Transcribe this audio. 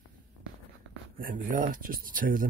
There we are, just the two of them.